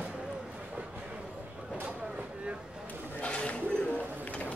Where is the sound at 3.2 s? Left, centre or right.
Left.